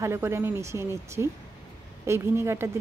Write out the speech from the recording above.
ভালো করে আমি মিশিয়ে নিচ্ছি। এই ভিনিগারটা।